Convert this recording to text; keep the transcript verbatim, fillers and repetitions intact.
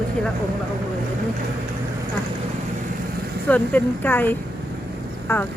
ทีละองค์ละองค์เลยอันนี้ อ่ะ ส่วนเป็นไก่ อ่า